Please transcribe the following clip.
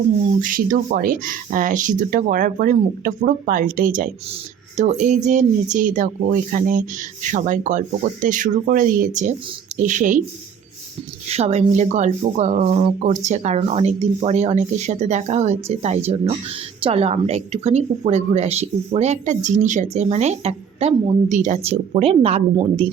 সিঁদুর পরে, সিঁদুরটা পরার পরে মুখটা পুরো পাল্টেই যায়। তো এই যে নিচেই দেখো এখানে সবাই গল্প করতে শুরু করে দিয়েছে, এসেই সবাই মিলে গল্প করছে, কারণ অনেক দিন পরে অনেকের সাথে দেখা হয়েছে, তাই জন্য। চলো আমরা একটুখানি উপরে ঘুরে আসি। উপরে একটা জিনিস আছে, মানে একটা মন্দির আছে উপরে, নাগ মন্দির।